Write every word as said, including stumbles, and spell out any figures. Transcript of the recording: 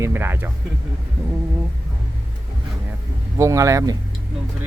ไม่ได้จ้ะโอ้ นี่ครับวงอะไรครับนี่ หนุ่มสุริ